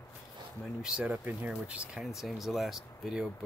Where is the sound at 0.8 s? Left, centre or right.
Centre.